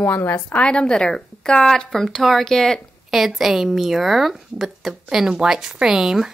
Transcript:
One last item that I got from Target. It's a mirror with the in white frame.